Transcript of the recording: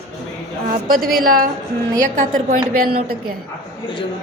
पदवीला 71.92% आहे.